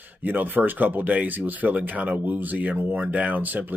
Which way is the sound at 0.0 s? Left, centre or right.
Right.